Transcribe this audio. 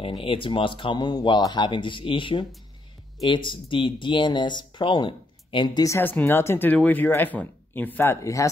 And it's most common while having this issue. It's the DNS problem. And this has nothing to do with your iPhone. In fact, it has